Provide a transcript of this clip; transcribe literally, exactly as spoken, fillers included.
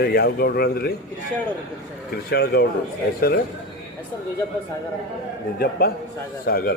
ಯಾವ ಗೌಡ್ರು ಅಂದ್ರಿ? ಕಿರ್ಶಾಳ ಗೌಡ್ರು. ಹೆಸರು? ಹೆಸರು ನಿಜಪ್ಪ ಸಾಗರ್ ಅಂತ. ನಿಜಪ್ಪ ಸಾಗರ್.